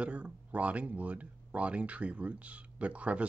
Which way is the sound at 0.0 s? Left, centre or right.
Right.